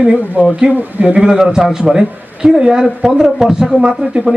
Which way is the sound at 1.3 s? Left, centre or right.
Centre.